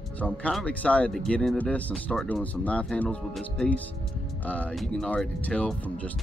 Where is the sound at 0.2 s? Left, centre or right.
Centre.